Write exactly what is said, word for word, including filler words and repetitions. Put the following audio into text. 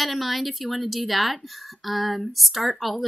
That in mind if you want to do that. Um, start all the